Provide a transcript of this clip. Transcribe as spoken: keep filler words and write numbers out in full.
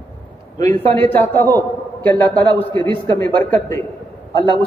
जो इंसान ये चाहता हो कि अल्लाह ताला उसके रिज़्क में बरकत दे, अल्लाह।